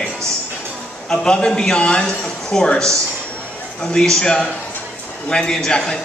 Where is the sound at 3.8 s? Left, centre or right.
Centre.